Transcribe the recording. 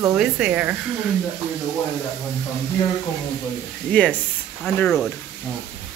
Is here. Assuming that there's a wire that run from here come over here. Yes, on the road. Okay.